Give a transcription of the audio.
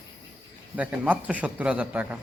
দেখেন মাত্র 70,000 টাকা।